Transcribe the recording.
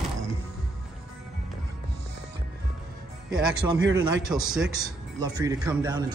Yeah, Axel, I'm here tonight till 6. Love for you to come down and